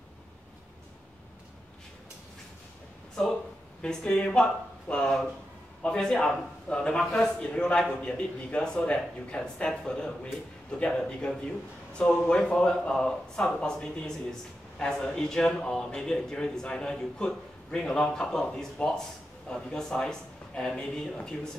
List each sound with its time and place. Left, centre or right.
3.8 s speech: centre